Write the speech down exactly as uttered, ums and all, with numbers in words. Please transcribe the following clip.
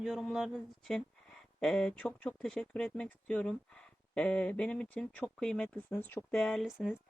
Yorumlarınız için e, çok çok teşekkür etmek istiyorum. E, benim için çok kıymetlisiniz, çok değerlisiniz.